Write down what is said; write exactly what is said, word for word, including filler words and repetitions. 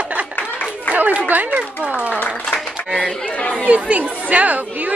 That was wonderful. You sing so beautiful.